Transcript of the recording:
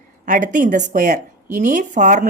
அடுத்து இந்த ஸ்கொயர். இனி ஃபார்முலா.